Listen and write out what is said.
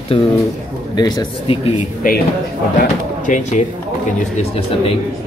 There is a sticky tape for that. Change it. You can use this just a tape.